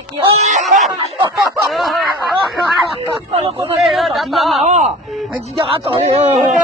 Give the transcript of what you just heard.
Tsis nco qab tsom li.